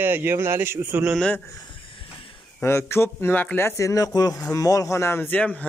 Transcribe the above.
Yemlanish usulini ko'p nima qilyapsiz? Endi molxonamizni ham.